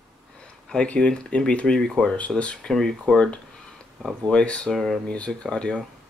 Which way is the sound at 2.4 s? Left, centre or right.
Centre.